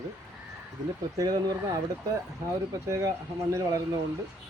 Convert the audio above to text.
ഇതിന്റെ പ്രത്യേകത എന്ന് പറഞ്ഞാൽ അവിടുത്തെ ആ ഒരു പ്രത്യേക മണ്ണിൽ വളരുന്നതുകൊണ്ട്.